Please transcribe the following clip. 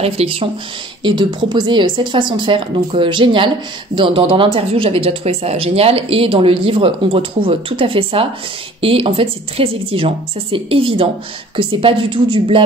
Réflexion et de proposer cette façon de faire. Donc génial. Dans l'interview, j'avais déjà trouvé ça génial et dans le livre, on retrouve tout à fait ça. Et en fait, c'est très exigeant. Ça, c'est évident que c'est pas du tout du